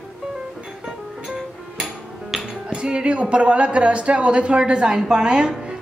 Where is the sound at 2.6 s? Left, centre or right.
Right.